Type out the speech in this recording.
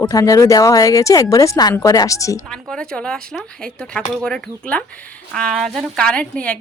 উঠান ঝাড়ু দেওয়া হয়ে গেছে, একবারে স্নান করে আসছি। স্নান করে চলে আসলাম, এই তো ঠাকুর ঘরে ঢুকলাম। আর যেন কারেন্ট নেই।